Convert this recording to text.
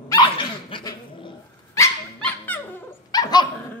(no speech)